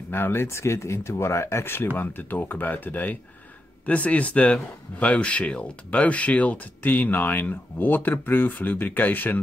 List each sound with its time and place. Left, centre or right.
0.1 s speech: left